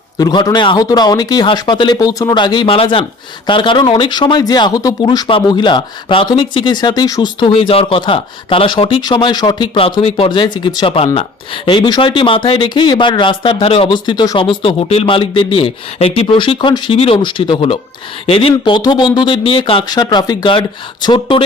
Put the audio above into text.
দুর্ঘটনায় আহতরা অনেকেই হাসপাতালে পৌঁছানোর আগেই মারা যান। তার কারণ, অনেক সময় যে আহত পুরুষ বা মহিলা প্রাথমিক চিকিৎসাতেই সুস্থ হয়ে যাওয়ার কথা, তারা সঠিক সময়ে সঠিক প্রাথমিক পর্যায়ে চিকিৎসা পান না। এই বিষয়টি মাথায় রেখেই এবার রাস্তার ধারে অবস্থিত সমস্ত হোটেল মালিকদের নিয়ে একটি প্রশিক্ষণ শিবির অনুষ্ঠিত হলো। এদিন পথবন্ধুদের নিয়ে কাঁকসা ট্রাফিক গার্ড ছোট্ট।